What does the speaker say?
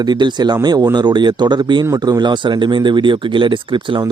Details எல்லாமே ஓனருடைய தொடர்பு எண் மற்றும் விலாசம் ரெண்டுமே இந்த வீடியோக்கு கீழே டிஸ்கிரிப்ஷனில் வந்து.